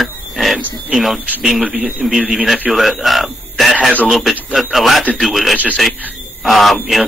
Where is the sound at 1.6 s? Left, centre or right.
Centre.